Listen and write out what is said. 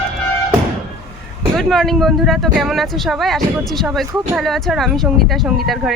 Good morning বন্ধুরা, তো কেমন আছো সবাই? আশা করছি সবাই খুব ভালো আছো। আর আমি সঙ্গীতা, সঙ্গীতার ঘরে।